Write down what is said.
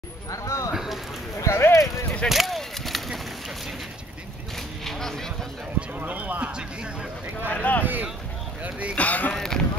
Venga, ve, sí señor.